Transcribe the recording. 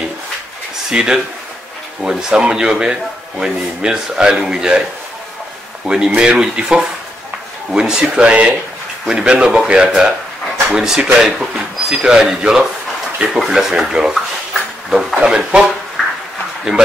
Sidel, woni Samba Ndiobène, woni ministre Aly Ngouille Ndiaye, woni maire uji ɗi fof, woni citoyen, woni Benno Bokk Yakar, woni citoyen ji Jolof e population Jolof. Donc kamen fof.